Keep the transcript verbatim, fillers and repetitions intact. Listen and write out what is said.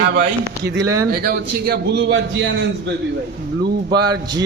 হ্যাঁ ভাই। কি দিলেন? এটা হচ্ছে গিয়া ব্লু বার জিয়ানেন্স বেবি ভাই। ব্লু বার।